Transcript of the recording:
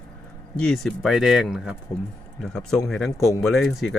20 ใบแดงนะครับผมนะครับส่งให้ทั้งกงไปเลยสิ